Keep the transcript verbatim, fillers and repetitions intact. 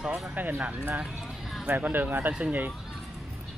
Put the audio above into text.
Số các cái hình ảnh về con đường Tân Sơn Nhì.